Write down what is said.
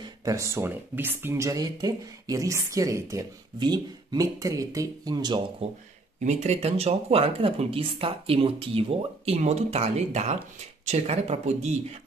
Persone. Vi spingerete e rischierete, vi metterete in gioco. Vi metterete in gioco anche dal punto di vista emotivo, in modo tale da cercare proprio di